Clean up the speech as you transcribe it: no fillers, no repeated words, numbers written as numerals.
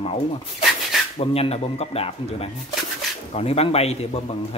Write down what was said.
Mẫu mà. Bơm nhanh là bơm cốc đạp anh chị bạn ha. Còn nếu bán bay thì bơm bằng.